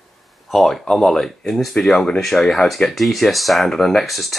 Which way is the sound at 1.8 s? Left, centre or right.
Left.